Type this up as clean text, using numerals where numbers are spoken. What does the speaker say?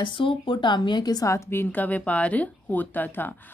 Mesopotamia के साथ भी इनका व्यापार होता था।